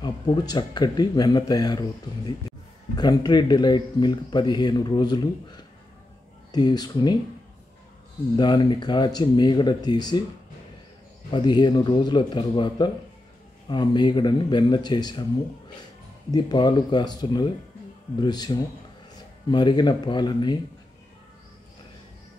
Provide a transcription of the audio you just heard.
అప్పుడు చక్కటి వెన్న తయారవుతుంది. Country delight milk 15 రోజులు తీసుకుని దానిని కాచి మీగడ తీసి 15 రోజుల తరువాత ఆ మీగడని వెన్న చేశాము. ఇది పాలు కాస్తున్న దృశ్యం. మరిగిన పాలని.